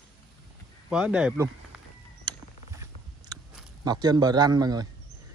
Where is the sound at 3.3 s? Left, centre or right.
Centre.